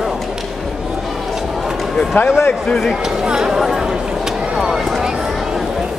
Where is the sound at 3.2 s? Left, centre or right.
Centre.